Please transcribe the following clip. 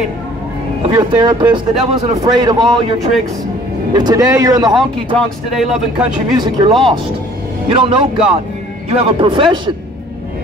Of your therapist. The devil isn't afraid of all your tricks. If today you're in the honky-tonks today loving country music, you're lost. You don't know God. You have a profession.